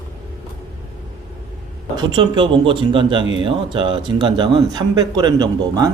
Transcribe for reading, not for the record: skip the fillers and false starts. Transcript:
부천표 몽고 진간장이에요. 자, 진간장은 300g 정도만.